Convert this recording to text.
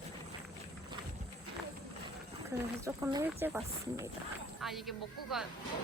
그래서 조금 일찍 왔습니다. 아, 이게 먹고 가.